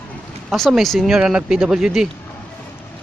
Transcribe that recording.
Asa may senior ang nag-PWD?